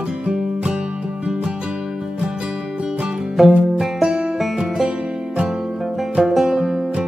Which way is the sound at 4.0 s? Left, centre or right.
Centre.